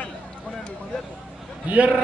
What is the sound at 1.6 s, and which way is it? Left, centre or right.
Speech, right.